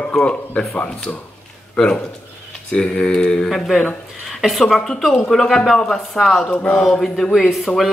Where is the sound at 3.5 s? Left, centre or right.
Centre.